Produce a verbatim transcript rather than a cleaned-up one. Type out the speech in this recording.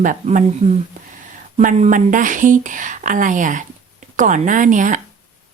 แบบมัน มันมันได้ อะไรอ่ะ ก่อนหน้าเนี้ย